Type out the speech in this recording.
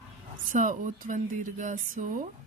ಸ ಓತ್ವನ್ ದೀರ್ಘ ಸೋ.